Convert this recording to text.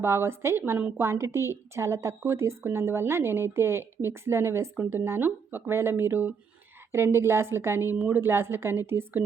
బాగా వస్తాయి. మనం క్వాంటిటీ చాలా తక్కువ తీసుకున్నందువలన నేనైతే మిక్సీలోనే వేసుకుంటున్నాను. ఒకవేళ మీరు 2 గ్లాసులు కానీ 3 గ్లాసులు కానీ తీసుకున్న.